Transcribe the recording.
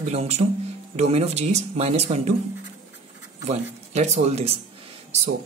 Belongs to domain of g is -1 to 1. Let's solve this. So